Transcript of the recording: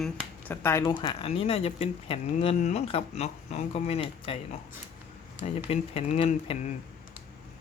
สไตล์โลหะ อันนี้น่าจะเป็นแผ่นเงินมั้งครับเนาะน้องก็ไม่แน่ใจเนาะ น่าจะเป็นแผ่นเงินแผ่น